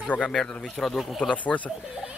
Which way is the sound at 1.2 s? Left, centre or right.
Left.